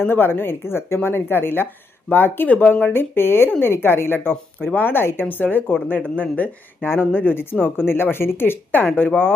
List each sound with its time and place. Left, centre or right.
0.0 s speech: left
6.8 s speech: left